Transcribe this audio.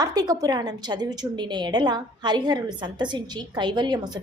కార్తీక పురాణం చదివిచుండిన ఎడల హరిహరులు సంతసించి కైవల్యమొస.